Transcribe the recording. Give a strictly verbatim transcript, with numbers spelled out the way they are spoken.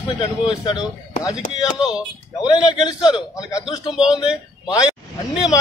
అనుభవిస్తాడు. రాజకీయాల్లో ఎవరైనా గెలుస్తారు, వాళ్ళకి అదృష్టం బాగుంది. మా అన్ని.